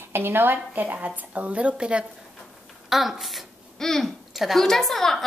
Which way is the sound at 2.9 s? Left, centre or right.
Centre.